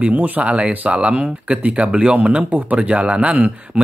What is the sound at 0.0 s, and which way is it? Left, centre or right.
Speech, right.